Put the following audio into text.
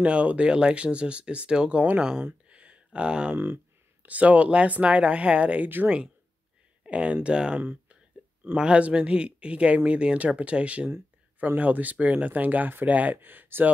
Know, the elections is still going on. So last night I had a dream, and my husband, he gave me the interpretation from the Holy Spirit, and I thank God for that. So